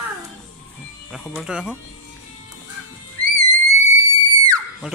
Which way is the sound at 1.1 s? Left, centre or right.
Centre.